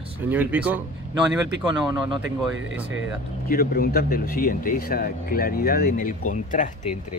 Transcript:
¿El nivel pico? No, a nivel pico no tengo ese dato. Quiero preguntarte lo siguiente, esa claridad en el contraste entre